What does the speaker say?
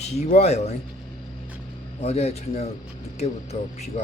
비 와요. 어제 저녁 늦게부터 비가.